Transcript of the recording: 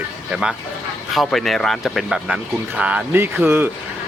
เห็นไหมเข้าไปในร้านจะเป็นแบบนั้นคุณขานี่คือ